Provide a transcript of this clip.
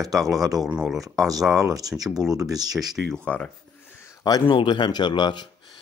Dağlığa doğru nə olur? Azalır. Çünki buludu biz keçdik yuxarı. Aydın oldu həmkarlar.